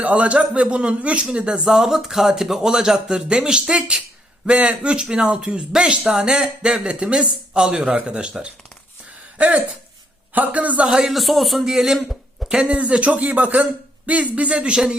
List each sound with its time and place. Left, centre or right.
0.0 s speech: right
1.6 s speech: centre
10.3 s speech: right
10.8 s speech: centre
11.1 s a man's voice: centre
12.6 s speech: right